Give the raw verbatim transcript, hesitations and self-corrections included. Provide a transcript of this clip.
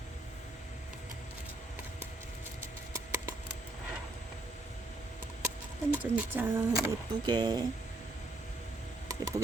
짠짠짠 예쁘게 예쁘게.